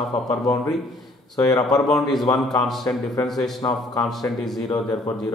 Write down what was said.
Of upper boundary. So here upper boundary is 1 constant, differentiation of constant is 0, therefore 0.